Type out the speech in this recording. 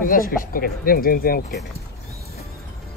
珍しく引っ掛けて。でも全然 OK ね。